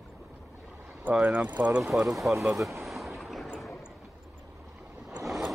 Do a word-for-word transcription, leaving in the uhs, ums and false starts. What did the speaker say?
Aynen parıl parıl parladı.